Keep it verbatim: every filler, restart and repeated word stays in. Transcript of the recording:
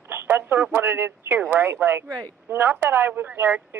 That's sort of what it is too, right? Like, Right. Not that I was there to